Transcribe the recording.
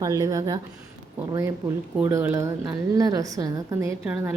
പള്ളിവക കുറേ പുൽക്കൂടുകൾ, നല്ല രസമാണ്. ഇതൊക്കെ നേരിട്ടാണ്.